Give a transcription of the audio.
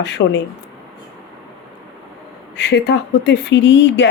আসনে। সেথা হতে ফিরি।